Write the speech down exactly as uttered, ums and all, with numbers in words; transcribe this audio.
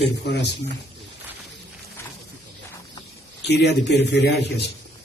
Συμπεριφορά σήμερα. Κύριε Αντιπεριφερειάρχες,